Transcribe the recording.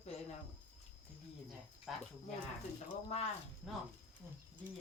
เป็นนะ ที่ดีแท้ตัดทุกอย่าง ขึ้นจากลงมา เนาะ ดี